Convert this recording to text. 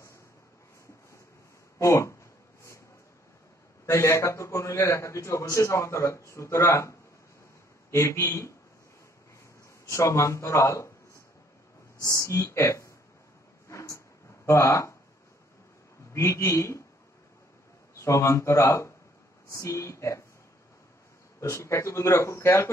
কোণ। তাইলে একাত্তর কোণ হইলে রেখা দুটি অবশ্যই সমান্তরাল। সুতরাং এবি সমান্তরাল সিএফ বা বিডি সমান্তরাল সিএফ। তো শিক্ষার্থী বন্ধুরা, খুব খেয়াল।